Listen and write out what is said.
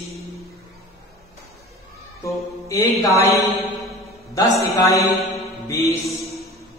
तो एक दहाई, 10 इकाई, 20।